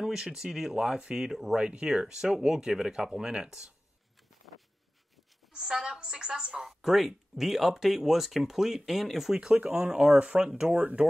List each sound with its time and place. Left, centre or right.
0.0 s speech: centre
1.6 s speech: right
5.5 s speech: centre
9.5 s speech: right
10.6 s speech: centre